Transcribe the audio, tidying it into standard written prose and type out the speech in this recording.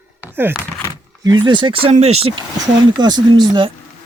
Evet. %85'lik formik asidimizle.